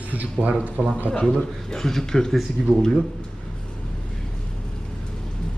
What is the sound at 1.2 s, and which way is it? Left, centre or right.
Speech, centre.